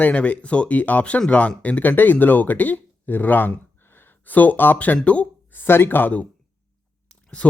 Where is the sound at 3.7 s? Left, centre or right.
Left.